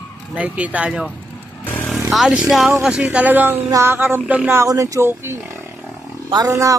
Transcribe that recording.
Nakikita nyo. Aalis na ako kasi talagang nakakaramdam na ako ng choking. Para na.